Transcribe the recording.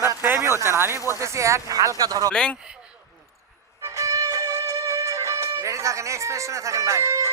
ফ্রেমই হচ্ছে না, আমি বলতেছি এক হালকা ধরো। রেডি থাকেন, এক্সপ্রেশনে থাকেন ভাই।